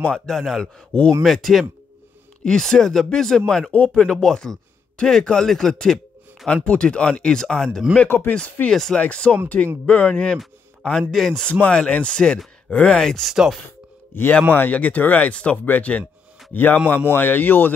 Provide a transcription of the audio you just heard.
McDonald, who met him. He said the busy man opened the bottle, take a little tip and put it on his hand, make up his face like something burn him, and then smile and said, "Right stuff." Yeah man, you get the right stuff, brethren. Yeah man, you use.